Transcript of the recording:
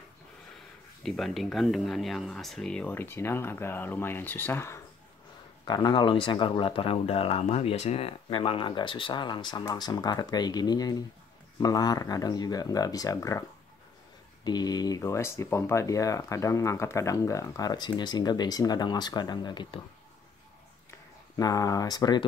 Dibandingkan dengan yang asli original agak lumayan susah, karena kalau misalnya karburatornya udah lama biasanya memang agak susah langsam-langsam karet kayak gininya ini melar, kadang juga nggak bisa gerak di goes, di pompa dia kadang ngangkat kadang nggak karet sini, sehingga bensin kadang masuk kadang nggak gitu. Nah seperti itu.